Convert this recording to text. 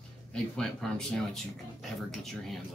Eggplant parm sandwich you could ever get your hands